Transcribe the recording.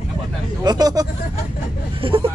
Nak buat menantu.